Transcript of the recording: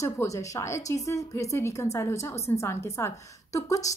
हो जाए, शायद चीज़ें फिर से रिकनसाइल हो जाए उस इंसान के साथ। तो कुछ।